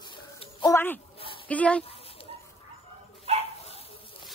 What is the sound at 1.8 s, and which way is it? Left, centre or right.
Dog, centre.